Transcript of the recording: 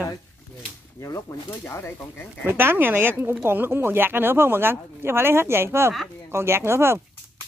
Nhiều lúc mình cưới vợ đây còn cản cản. 18 ngàn này cũng còn, nó cũng còn dạt ra nữa phải không bà Ngân? Chứ không phải lấy hết vậy phải không? Còn dạt nữa phải không?